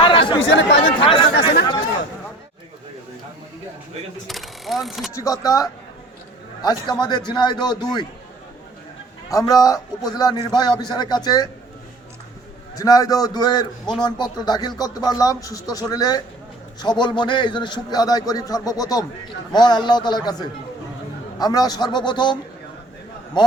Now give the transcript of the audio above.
পিছনে কয়জন থাকার দরকার আছে না? মহান সৃষ্টিকর্তা আজকে আমাদের ঝিনাইদহ 2 আমরা উপজেলা নির্বাহী অফিসারের কাছে ঝিনাইদহ 2-এর মনোনয়নপত্র দাখিল করতে পারলাম সুস্থ শরীরে সবল মনে। এই জন্য শুকরিয়া আদায় করি সর্বপ্রথম মহান আল্লাহ তাআলার কাছে। আমরা সর্বপ্রথম।